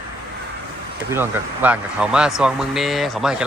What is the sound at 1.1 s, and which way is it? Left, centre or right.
Speech, centre.